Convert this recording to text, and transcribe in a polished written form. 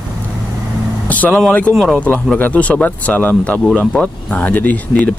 Assalamualaikum warahmatullahi wabarakatuh sobat, salam tabulampot. Nah, jadi di depan